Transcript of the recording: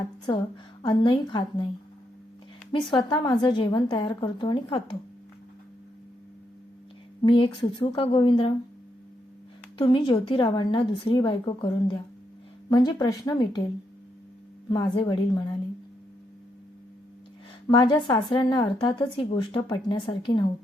हातचं अन्नही खात नाही. मी स्वतः माझं जेवण तयार करतो आणि खातो. मी एक सुचवू का गोविंदराव? तुम्ही ज्योतिरावांना दुसरी बायको करून द्या, म्हणजे प्रश्न मिटेल, माझे वडील म्हणाले. माझ्या सासऱ्यांना अर्थातच ही गोष्ट पटण्यासारखी नव्हती.